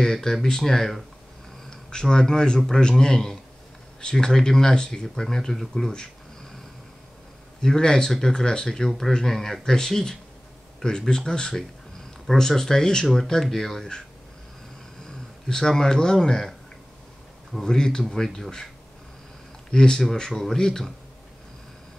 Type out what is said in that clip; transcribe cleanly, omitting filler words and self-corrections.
Это объясняю, что одно из упражнений синхрогимнастики по методу ключ является как раз таки упражнение косить, то есть без косы. Просто стоишь и вот так делаешь. И самое главное, в ритм войдешь. Если вошел в ритм,